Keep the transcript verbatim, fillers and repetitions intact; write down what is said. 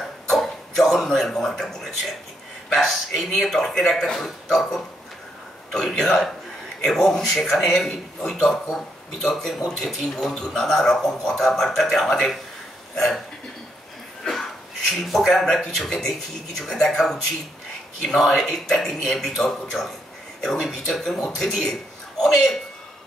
খুব জঘন্য এরকম একটা বলেছে আর কি। ব্যাস, এই নিয়ে তর্কের একটা তর্ক তৈরি হয় এবং সেখানে ওই তর্ক বিতর্কের মধ্যে তিন বন্ধু নানা রকম কথাবার্তাতে আমাদের শিল্পকে আমরা কিছুকে দেখি, কিছুকে দেখা উচিত কি নয় ইত্যাদি নিয়ে বিতর্ক চলে এবং এই বিতর্কের মধ্যে দিয়ে অনেক।